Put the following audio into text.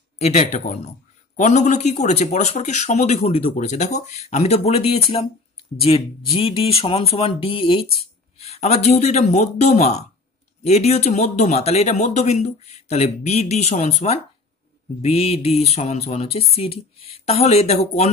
এটা একটা কর্ণ। কর্ণগুলো কি করেছে? পরস্পরকে সমদ্বিখণ্ডিত করেছে। দেখো আমি তো বলে দিয়েছিলাম যে জিডি সমান সমান ডিএইচ, আবার যেহেতু এটা মধ্যমা, এডি হচ্ছে মধ্যমা, তাহলে এটা মধ্যবিন্দু, তাহলে বিডি সমান সমান হচ্ছে সিডি। তাহলে দেখো।